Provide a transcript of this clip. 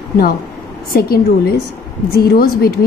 Now second rule is zeros between.